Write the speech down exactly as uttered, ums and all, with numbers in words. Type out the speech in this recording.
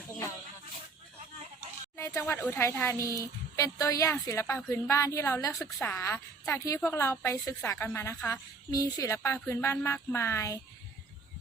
พวกเรานะคะ ในจังหวัดอุทัยธานี เป็นตัวอย่างศิลปะพื้นบ้านที่เราเลือกศึกษา จากที่พวกเราไปศึกษากันมานะคะ มีศิลปะพื้นบ้านมากมาย